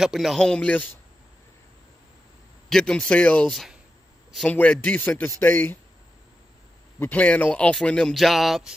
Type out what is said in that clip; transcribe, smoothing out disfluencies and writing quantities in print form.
Helping the homeless get themselves somewhere decent to stay. We plan on offering them jobs.